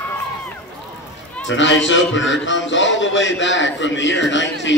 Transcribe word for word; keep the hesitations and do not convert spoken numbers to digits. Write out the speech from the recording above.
Tonight's opener comes all the way back from the year nineteen.